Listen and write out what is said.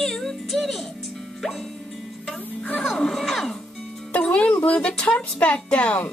You did it! Oh no! The wind blew the tarps back down.